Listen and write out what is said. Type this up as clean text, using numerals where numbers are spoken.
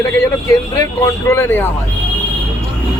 এটাকে যেন কেন্দ্রের কন্ট্রোলে নেওয়া হয়।